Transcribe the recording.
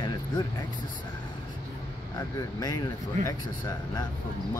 And it's good exercise. I do it mainly for exercise, not for money.